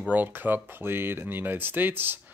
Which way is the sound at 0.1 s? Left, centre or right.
Right.